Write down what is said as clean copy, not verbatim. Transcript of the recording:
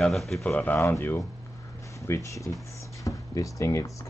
Other people around you, which it's this thing, it's.